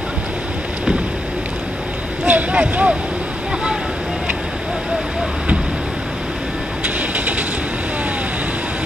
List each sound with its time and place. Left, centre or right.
2.2 s speech: right
7.0 s train: right